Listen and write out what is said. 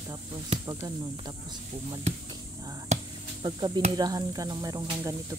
Tapos pag ganun, tapos bumalik. Pagka binirahan ka ng mayroon kang ganito.